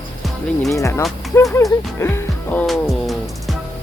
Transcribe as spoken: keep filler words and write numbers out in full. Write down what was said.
วิ่งอยู่นี่แหละเนาะ โอ้